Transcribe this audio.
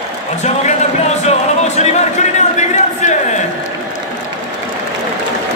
Facciamo un grande applauso alla voce di Marco Rinaldi, grazie!